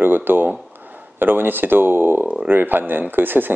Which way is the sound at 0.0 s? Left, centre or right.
Right.